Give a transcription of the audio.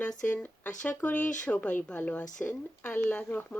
আছেন? আশা করি সবাই ভালো আছেন। আল্লাহর রহমত।